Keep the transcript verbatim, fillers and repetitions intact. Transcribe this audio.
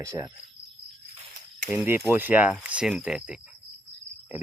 Hindi po siya synthetic.